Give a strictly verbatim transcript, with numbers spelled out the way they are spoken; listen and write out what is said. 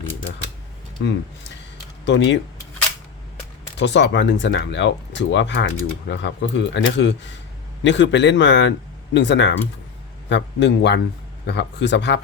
นี้นะครับ อืม ตัวนี้ ทดสอบมาหนึ่งสนามแล้ว ถือว่าผ่านอยู่นะครับ ก็คืออันนี้คือ นี่คือไปเล่นมาหนึ่งสนาม ครับหนึ่งวันนะครับ คือสภาพ